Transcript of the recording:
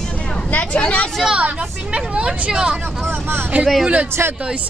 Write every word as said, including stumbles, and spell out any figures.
Nacho, Nacho, no filmes mucho. El culo chato, dice.